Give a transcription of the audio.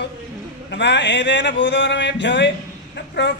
నమా ఏదేన భూతో నమేభ్యో.